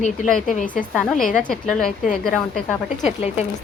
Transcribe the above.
నీటిలో అయితే వేసేస్తాను, లేదా చెట్లలో అయితే దగ్గర ఉంటాయి కాబట్టి చెట్లు అయితే వేస్తాను.